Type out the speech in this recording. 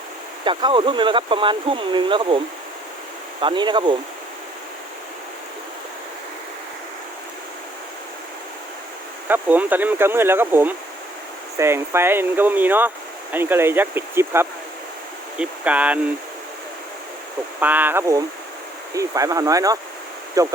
จะเข้าทุ่มหนึ่งแล้วครับ ประมาณทุ่มหนึ่งแล้วครับผม ตอนนี้นะครับผม ครับผมตอนนี้มันก็มืดแล้วครับผม แสงไฟมันก็ไม่มีเนาะอันนี้ก็เลยยักปิดคลิปครับ คลิปการ ตกปลาครับผม ที่ฝายมหาน้อยเนาะ จบ